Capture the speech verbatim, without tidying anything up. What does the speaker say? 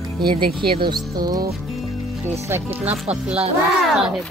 ये देखिए दोस्तों कैसा कितना पतला रास्ता है।